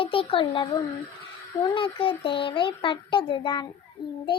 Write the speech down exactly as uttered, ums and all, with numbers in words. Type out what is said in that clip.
கொள்ளவும். உனக்கு தேவைப்பட்டதுதான் இந்த.